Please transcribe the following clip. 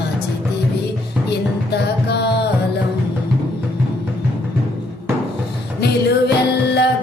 దాచితివి ఇంతకాలం. నిలువెల్ల.